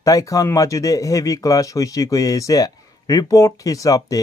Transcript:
Tai khan majo te heavy clash hoise koi ase. Report hisab te.